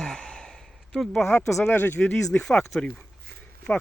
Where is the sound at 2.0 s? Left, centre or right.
Centre.